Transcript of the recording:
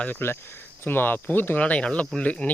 அதுக்குள்ளே சும்மா பூத்து விளாட நல்ல புல்.